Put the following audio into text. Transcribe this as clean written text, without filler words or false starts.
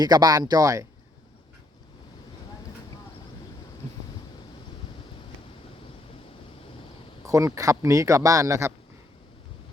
กระบาลจ้อย คนขับหนีกลับบ้านแล้วครับ